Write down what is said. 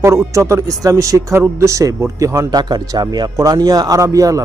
পর উচ্চতর ইসলামী শিক্ষার উদ্দেশ্যে ভর্তি হন ঢাকার জামিয়া কোরআনিয়া আরাবিয়া।